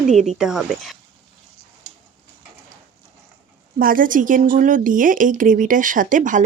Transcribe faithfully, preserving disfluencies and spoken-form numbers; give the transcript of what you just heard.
দিয়ে দিতে হবে। ভাজা চিকেনগুলো দিয়ে এই গ্রেভিটার সাথে ভালো।